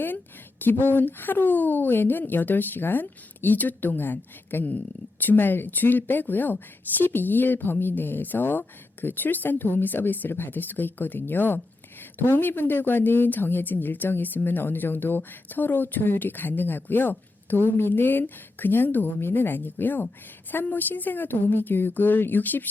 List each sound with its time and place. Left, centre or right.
0.6 s a woman's voice: left